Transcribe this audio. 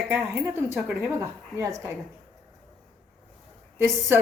काय आहे ना तुमच्याकडे? हे बघा, मी आज काय घातलं ते.